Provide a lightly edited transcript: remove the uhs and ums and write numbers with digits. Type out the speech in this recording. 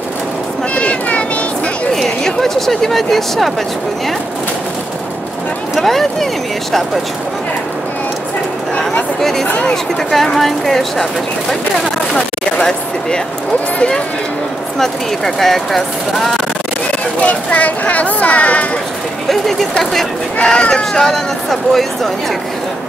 Смотри, смотри, не хочешь одевать ей шапочку, не? Давай оденем ей шапочку. Да, на такой резиночке такая маленькая шапочка. Так бы она смотрела себе. Упси. Смотри, какая красавица. Выглядит, как бы держала над собой зонтик.